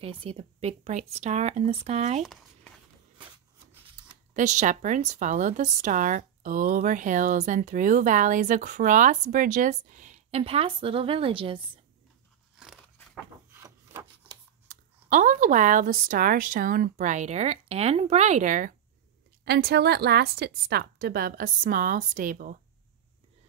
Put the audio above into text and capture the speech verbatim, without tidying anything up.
You guys see the big bright star in the sky? The shepherds followed the star over hills and through valleys, across bridges, and past little villages. All the while the star shone brighter and brighter until at last it stopped above a small stable.